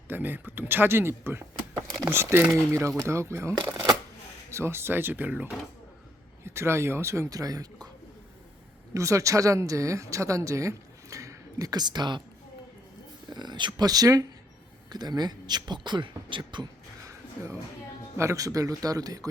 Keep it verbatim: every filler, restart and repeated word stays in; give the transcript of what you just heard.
그 다음에 보통 차진 이불, 무시댐이라고도 하고요. 그래서 사이즈별로 드라이어, 소형 드라이어 있고, 누설 차단제, 차단제, leak stop, 어, 슈퍼실, 그 다음에 슈퍼쿨 제품 어, 마력수별로 따로 돼 있고.